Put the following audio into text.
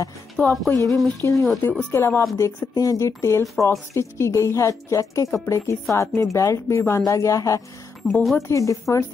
तो आपको ये भी मुश्किल नहीं होती। उसके अलावा आप देख सकते हैं जी tell frock stitch की गई है चेक के कपड़े की, साथ में बेल्ट भी बांधा गया है। बहुत ही डिफरेंट।